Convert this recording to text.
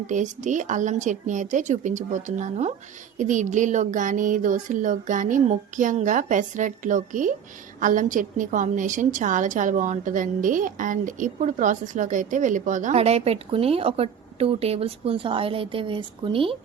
Tasty అల్లం చట్నీ అయితే చూపించబోతున్నాను. ఇది ఇడ్లీలోకి కానీ దోశల్లోకి కానీ ముఖ్యంగా పెసరట్లోకి అల్లం చట్నీ కాంబినేషన్ చాలా చాలా బాగుంటుందండి. అండ్ ఇప్పుడు ప్రాసెస్లోకి అయితే వెళ్ళిపోదాం. కడాయి పెట్టుకుని ఒక 2 టేబుల్ స్పూన్స్ ఆయిల్ అయితే వేసుకుని.